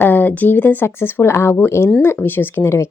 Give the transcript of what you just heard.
ജീവിതം സക്സസ്ഫുൾ ആകൂ എന്ന് വിശ്വസിക്കുന്ന ഒരു വ്യക്തി.